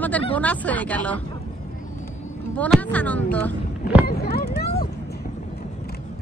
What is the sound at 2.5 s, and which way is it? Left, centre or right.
Speech, centre.